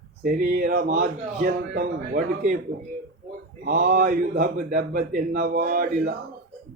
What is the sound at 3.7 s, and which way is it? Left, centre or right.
Speech, right.